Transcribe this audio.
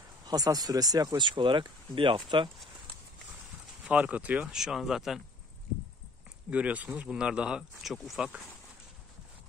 Hasat süresi yaklaşık olarak bir hafta fark atıyor. Şu an zaten görüyorsunuz bunlar daha çok ufak.